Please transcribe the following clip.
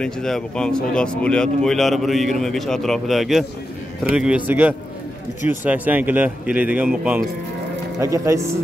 Birinchida buqamiz savdosi bo'lyapti. Bo'ylari 1.25 atrofidagi, tirik vesiga 380 kilo keladigan buqamiz. Aka, qaysi?